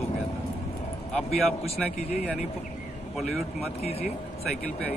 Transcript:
हो गया था। अब भी आप कुछ ना कीजिए, यानी पोल्यूट मत कीजिए, साइकिल पे आइए।